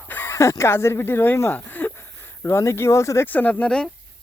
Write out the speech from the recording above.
কাজের পিটি রহিমা। রনি কি বলছে দেখছেন আপনারে?